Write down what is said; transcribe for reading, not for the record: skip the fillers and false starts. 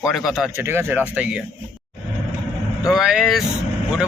পরে কথা হচ্ছে, ঠিক আছে, রাস্তায় গিয়ে। তো গাইস উঠে।